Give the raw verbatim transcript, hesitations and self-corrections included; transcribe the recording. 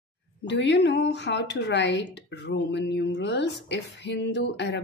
Do you know how to write Roman numerals if Hindu Arabic?